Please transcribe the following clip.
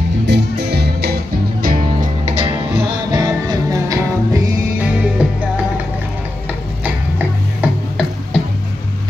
Hanap-hanapin ka.